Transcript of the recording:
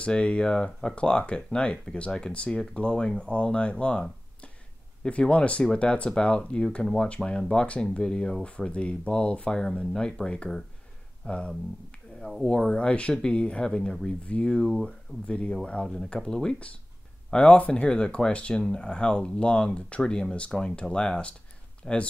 A clock at night because I can see it glowing all night long. If you want to see what that's about, you can watch my unboxing video for the Ball Fireman Nightbreaker, or I should be having a review video out in a couple of weeks. I often hear the question how long the tritium is going to last. As